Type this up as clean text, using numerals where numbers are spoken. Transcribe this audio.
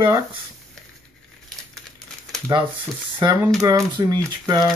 Bags. That's 7 grams in each bag.